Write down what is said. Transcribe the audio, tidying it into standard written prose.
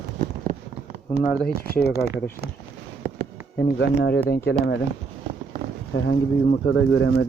Bunlarda hiçbir şey yok arkadaşlar. Henüz anne arıya denk gelemedim. Herhangi bir yumurta da göremedim.